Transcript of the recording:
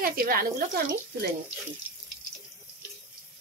ঠিক আছে, এবার আলুগুলোকে আমি তুলে নিচ্ছি।